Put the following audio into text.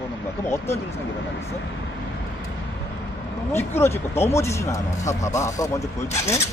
거야. 그럼 어떤 증상이 일어나겠어? 미끄러지고 넘어지진 않아. 자, 봐봐. 아빠 먼저 보여줄게.